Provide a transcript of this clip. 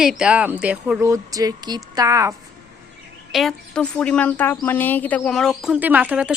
যেতাম, দেখো রোদ্রের কি তাপ, এত পরিমাণ তাপ, মানে কি দেখো আমার অক্ষন্তে মাথা ব্যথা।